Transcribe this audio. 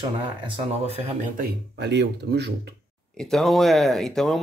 Essa nova ferramenta aí. Valeu, tamo junto. Então é.